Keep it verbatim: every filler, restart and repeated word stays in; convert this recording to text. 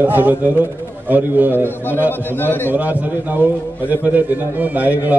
ಸಭೆದವರು ಅವ್ರಿಗೆ ಸುಮಾರು ಸುಮಾರು ನೂರಾರು ಸರಿ ನಾವು ಪದೇ ಪದೇ ದಿನಾನು ನಾಯಿಗಳ.